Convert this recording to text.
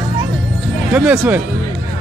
Come this way.